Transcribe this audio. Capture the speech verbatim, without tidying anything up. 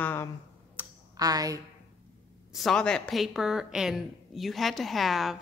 Um, I saw that paper, and you had to have